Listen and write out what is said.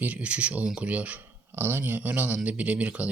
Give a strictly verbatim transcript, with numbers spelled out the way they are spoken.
bir üç üç oyun kuruyor. Alanya ön alanda birebir kalıyor.